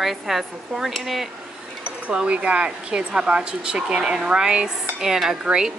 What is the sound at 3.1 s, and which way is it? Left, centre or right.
Dishes, centre.